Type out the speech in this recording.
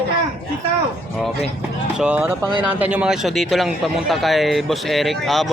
Okay. So ano pang inaantay nyo mga guys? So dito lang pamunta kay Boss Eric.